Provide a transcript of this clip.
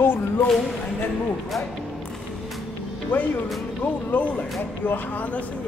Go low and then move, right? When you go low like that, you're harnessing.